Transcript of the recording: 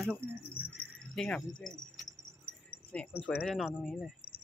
ลูก นี่ค่ะเพื่อนๆเนี่ยคนสวยเขาจะนอนตรงนี้เลย